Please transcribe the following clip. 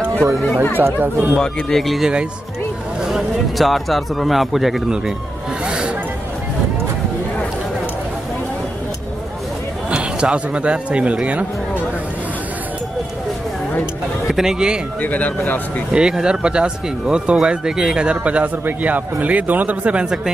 कोई नहीं भाई, 400-400 रुपये। बाकी देख लीजिए गाइस, 400-400 रुपये में आपको जैकेट मिल रही है। 400 रुपये में तो यार सही मिल रही है ना। कितने की है? 1050 की। 1050 की। ओ तो गाइस देखिए 1050 रुपये की आपको मिल रही है। दोनों तरफ से पहन सकते हैं।